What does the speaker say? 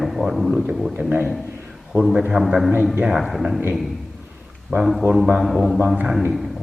หลวงพ่อไม่รู้จะพูดยังไง คนไปทำกันไม่ยากเท่านั้นเอง บางคนบางองค์บางท่านนี่